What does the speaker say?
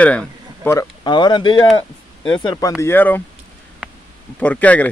Miren, por ahora en día es el pandillero. ¿Por qué, Gris?